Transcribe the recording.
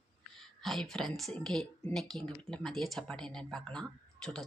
Hi friends, இங்கே இன்றைக்கி எங்கள் வீட்டில் மதிய சாப்பாடு என்னென்னு பார்க்கலாம். சுட.